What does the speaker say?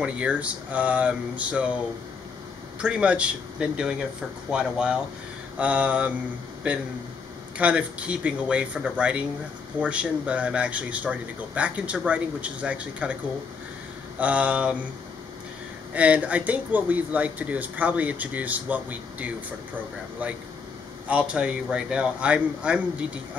20 years. So pretty much been doing it for quite a while. Been kind of keeping away from the writing portion, but I'm actually starting to go back into writing, which is actually kind of cool. And I think what we'd like to do is probably introduce what we do for the program. Like, I'll tell you right now, I'm